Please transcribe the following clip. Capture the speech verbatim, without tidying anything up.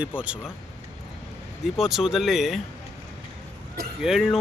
ದೀಪೋತ್ಸವ ದೀಪೋತ್ಸವದಲ್ಲಿ ಏಳ್ನೂರು.